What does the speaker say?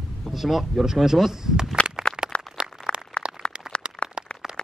今年もよろしくお願いします。